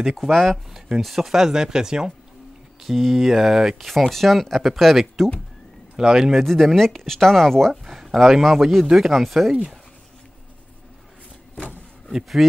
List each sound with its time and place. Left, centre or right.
0.2 s speech: centre
2.8 s speech: centre
4.1 s speech: centre
5.9 s speech: centre
6.4 s speech: centre
7.8 s speech: centre
9.5 s speech: centre
12.4 s speech: centre